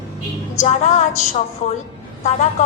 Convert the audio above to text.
যারা আজ সফল, তারা।